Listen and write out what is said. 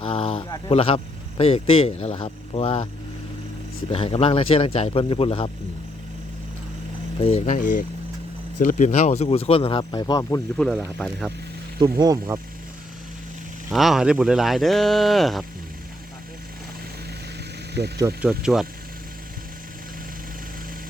พุ่นละครับ พระเอกเต้นั่นแหละครับ เพราะว่าสิไปให้กำลังแรงเชียร์แรงใจเพิ่นอยู่พุ่นละครับ พระเอกนางเอก ศิลปินเฮาสุขุสุคนนะครับ ไปพร้อมพุ่นอยู่พุ่นแล้วล่ะครับ ไปนะครับ ตุ้มโฮมครับ อ้าว ให้ได้บุญหลายๆ เด้อครับ จวดจวดจวดจวด